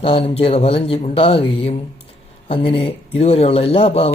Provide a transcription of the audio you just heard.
സ്നാനം ചെയ്ത ഫലം ഉണ്ടാകുകയും അങ്ങനെ ഇതുവരെയുള്ള എല്ലാ പാപ.